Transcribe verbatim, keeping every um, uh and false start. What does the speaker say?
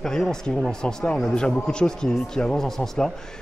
Expériences qui vont dans ce sens-là, on a déjà beaucoup de choses qui, qui avancent dans ce sens-là.